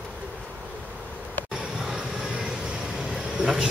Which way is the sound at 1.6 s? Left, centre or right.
Right.